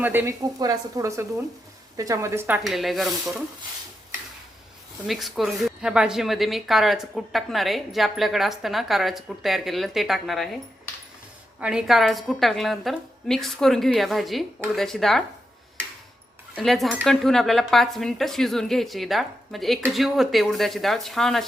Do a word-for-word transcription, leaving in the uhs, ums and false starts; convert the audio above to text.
मध्ये मी कुकर असं थोडंसं धुवून त्याच्यामध्येच टाकलेलं आहे गरम करून, मिक्स करून घेऊ. ह्या भाजीमध्ये मी कारळाचं कूट टाकणार आहे, जे आपल्याकडे असतं ना कारळाचं कूट तयार केलेलं ते टाकणार आहे. आणि कारळाचं कूट टाकल्यानंतर मिक्स करून घेऊया भाजी उडदाची डाळ. आणि झाकण ठेवून आपल्याला पाच मिनिटं शिजवून घ्यायची ही डाळ, म्हणजे एकजीव होते उडदाची डाळ छान अशी.